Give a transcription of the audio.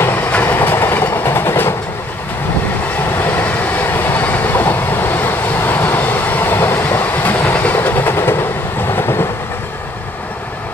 (no speech)